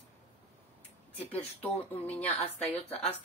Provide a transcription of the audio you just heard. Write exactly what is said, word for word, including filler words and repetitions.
Теперь что у меня остается?